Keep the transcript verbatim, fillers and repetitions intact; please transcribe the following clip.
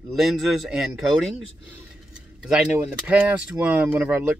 lenses and coatings. Because I know in the past, um, whenever I looked